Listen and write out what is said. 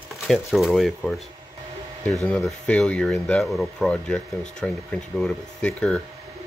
Can't throw it away, of course. There's another failure in that little project. I was trying to print it a little bit thicker.